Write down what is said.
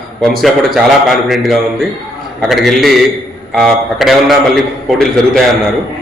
వంశీ కూడా చాలా కాన్ఫిడెంట్గా ఉంది. అక్కడికి వెళ్ళి అక్కడేమన్నా మళ్ళీ పోటీలు జరుగుతాయన్నారు.